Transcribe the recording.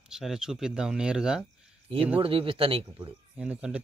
సరే చూపిద్దాం నేరుగా. ఈ కూడా చూపిస్తా నీకు ఇప్పుడు. ఎందుకంటే.